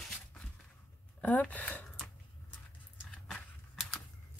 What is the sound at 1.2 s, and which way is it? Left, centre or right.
Speech, left.